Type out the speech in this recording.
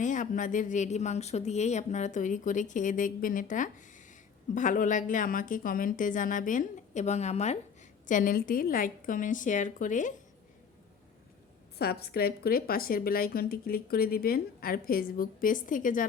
আপনাদের রেডি মাংস দিয়েই আপনারা তৈরি করে খেয়ে দেখবেন। এটা ভালো লাগলে আমাকে কমেন্টে জানাবেন এবং আমার চ্যানেলটি like, comment, share করে সাবস্ক্রাইব করে পাশের বেল আইকনটি ক্লিক করে দিবেন। আর ফেসবুক পেজ থেকে যারা